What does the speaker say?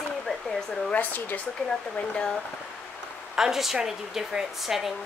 But there's little Rusty just looking out the window. I'm just trying to do different settings.